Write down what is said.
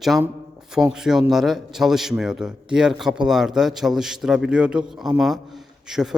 Cam fonksiyonları çalışmıyordu. Diğer kapılarda çalıştırabiliyorduk ama şoför